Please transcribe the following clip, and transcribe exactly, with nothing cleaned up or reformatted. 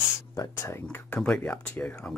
But uh, completely up to you. I'm